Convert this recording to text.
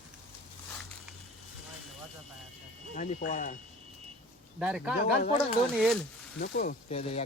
आणि पोळा. डायरेक्ट का घाल पडून दोन्ही येईल. नको ते.